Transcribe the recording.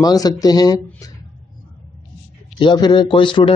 मांग सकते हैं, या फिर कोई स्टूडेंट।